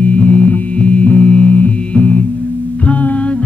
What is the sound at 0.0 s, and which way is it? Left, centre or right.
Music, left.